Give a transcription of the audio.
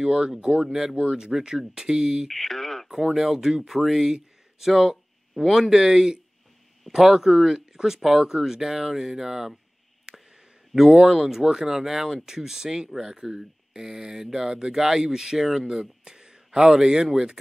York, Gordon Edwards, Richard T., Cornell Dupree. So one day, Chris Parker is down in New Orleans working on an Allen Toussaint record, and the guy he was sharing the Holiday Inn with